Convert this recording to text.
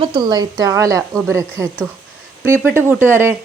വറഹ്മത്തുള്ളാഹി തആല വബറകാതുഹു. പ്രിയപ്പെട്ട കൂട്ടുകാരെ,